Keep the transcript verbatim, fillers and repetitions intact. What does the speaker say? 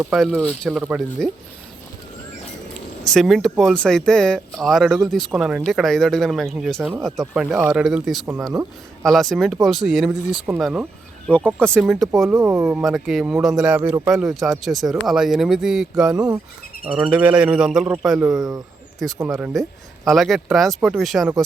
రూపాయలు చిల్లర పడింది. సిమెంట్ పోల్స్ అయితే ఆరు అడుగులు తీసుకున్నానండి. ఇక్కడ ఐదు అడుగులని మెన్షన్ చేశాను, అది తప్పండి, ఆరు అడుగులు తీసుకున్నాను. అలా సిమెంట్ పోల్స్ ఎనిమిది తీసుకున్నాను. ఒక్కొక్క సిమెంట్ పోలు మనకి మూడు వందల యాభై రూపాయలు ఛార్జ్ చేశారు. అలా ఎనిమిది గాను రెండు వేల ఎనిమిది వందల రూపాయలు తీసుకున్నారండి. అలాగే ట్రాన్స్పోర్ట్ విషయానికి.